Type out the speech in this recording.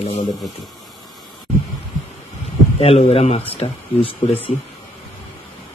আমাদের প্রতি। অ্যালোভেরা মাস্কটা ইউজ করেছি।